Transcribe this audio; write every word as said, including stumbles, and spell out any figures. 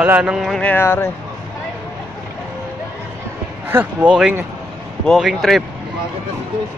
Wala nang mangyayari. Walking, walking trip. Gumaganda si Joyce.